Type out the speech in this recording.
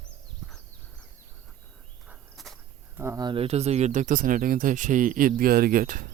আর এটা যে গেট দেখতেছেন এটা কিন্তু সেই ঈদগাহের গেট।